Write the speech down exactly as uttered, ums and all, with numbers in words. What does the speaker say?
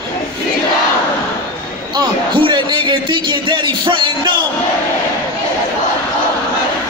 Uh, who that nigga thinking that he frontin' on?